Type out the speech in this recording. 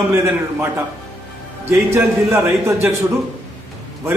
లేదనే మాట. జగిత్యాల జిల్లా రైతు అధ్యక్షుడు. వరి